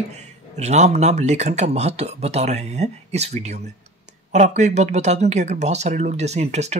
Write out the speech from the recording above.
राम नाम लेखन का महत्व बता रहे हैं इस वीडियो में। और आपको एक बात बता दूं कि अगर बहुत सारे लोग जैसे इंटरेस्टेड।